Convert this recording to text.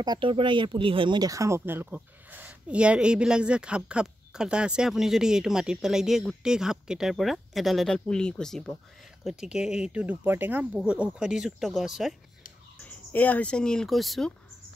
পাতৰ পৰা ইয়াৰ পুলি হয়, মই দেখাম আপোনালোকক। ইয়াৰ এইবিলাক যে ঘাপ ঘাপ কটা আছে, আপুনি যদি এইটো মাটিত পেলাই দিয়ে, গোটেই ঘাপকেইটাৰ পৰা এডাল এডাল পুলি গজিব। গতিকে এইটো দুপৰ টেঙা বহুত ঔষধিযুক্ত গছ হয়। এয়া হৈছে নীলকচু।